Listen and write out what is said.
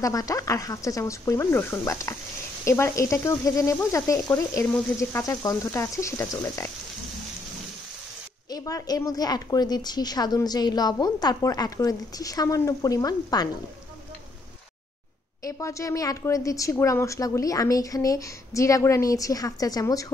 আদা বাটা আর হাফ চা চামচ পরিমাণ রসুন বাটা। এবার এটাকেও ভেজে নেব যাতে করে এর মধ্যে যে কাঁচা গন্ধটা আছে সেটা চলে যায়। এবার এর মধ্যে অ্যাড করে দিচ্ছি স্বাদ অনুযায়ী লবণ, তারপর অ্যাড করে দিচ্ছি সামান্য পরিমাণ পানি। এ পর্যায়ে আমি অ্যাড করে দিচ্ছি গুঁড়া মশলাগুলি। আমি এখানে জিরা গুঁড়া নিয়েছি হাফ চা চামচ,